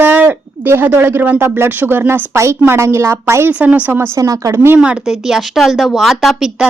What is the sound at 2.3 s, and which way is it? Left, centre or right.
Speech, right.